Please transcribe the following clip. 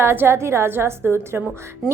రాజాది రాజా స్తోత్రము.